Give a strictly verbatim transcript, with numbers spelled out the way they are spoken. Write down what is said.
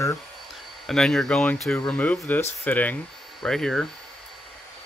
And then you're going to remove this fitting right here.